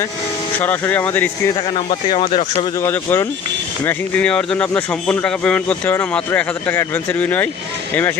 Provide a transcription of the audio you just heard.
সরাসরি আমাদের স্ক্রিনে থাকা নাম্বার থেকে আমাদের ওয়ার্কশপে যোগাযোগ করুন। মেশিনটি নেওয়ার জন্য আপনার সম্পূর্ণ টাকা পেমেন্ট করতে হবে না, মাত্র 1000 টাকা অ্যাডভান্সের বিনিময় এই মেশিন।